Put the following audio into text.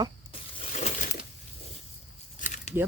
เดี๋ยว